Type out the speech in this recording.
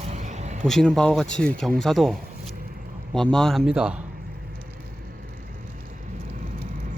보시는 바와 같이 경사도 완만합니다.